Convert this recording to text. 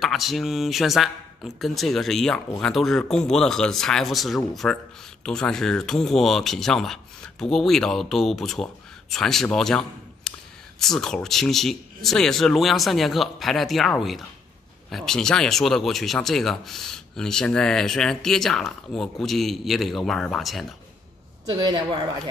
大清轩三，跟这个是一样，我看都是公博的盒子，XF45分，都算是通货品相吧。不过味道都不错，传世包浆，字口清晰，这也是龙阳三剑客排在第2位的。哎，品相也说得过去。像这个，现在虽然跌价了，我估计也得个18000-2000的。这个也得18000-2000。